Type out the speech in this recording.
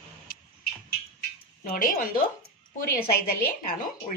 ನೋಡಿ, ಒಂದು ಪೂರಿನ ಸೈಜಲ್ಲಿ ನಾನು.